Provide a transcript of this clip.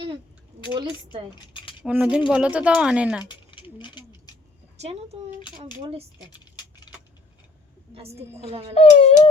বলিস তাই। অন্যদিন বলো তো তাও আনে না। চেনো তো, বলিস তাই। আজকে খোলামেলা।